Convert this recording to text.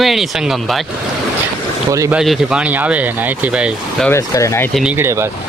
ત્રિવેણી સંગમ ભાઈ, ઓલી બાજુથી પાણી આવે ને અહીંથી ભાઈ પ્રવેશ કરે ને અહીંથી નીકળે પાછું.